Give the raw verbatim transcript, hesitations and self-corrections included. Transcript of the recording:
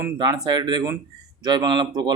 ডান সাইডে দেখুন জয় বাংলা প্রকল্প।